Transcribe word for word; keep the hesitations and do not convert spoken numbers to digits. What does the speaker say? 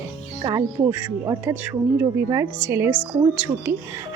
কাল পরশু অর্থাৎ শনি রবিবার ছেলের স্কুল ছুটি।